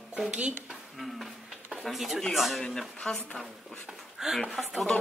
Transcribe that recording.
고기? 고기 아니, 고기가 아니라 그냥 파스타 먹고 싶어. 파스타.